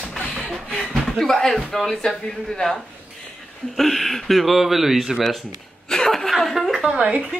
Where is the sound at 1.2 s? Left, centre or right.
Centre.